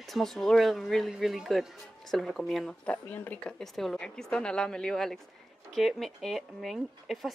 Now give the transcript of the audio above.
It smells really, really, really good. Se los recomiendo. Está bien rica este olor. Aquí está una lama, le digo a Alex, que me he